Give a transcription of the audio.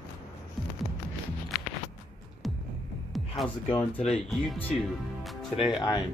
How's it going today, YouTube? Today I am